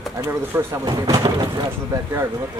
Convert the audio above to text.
I remember the first time we came out, there was trash in the backyard. We looked.